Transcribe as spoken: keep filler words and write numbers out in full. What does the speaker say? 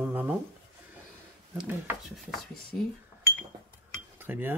Maman. Hop. Je fais celui-ci. Très bien.